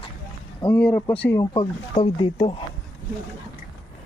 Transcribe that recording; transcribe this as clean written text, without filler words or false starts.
Ang hirap kasi yung pagtawid dito.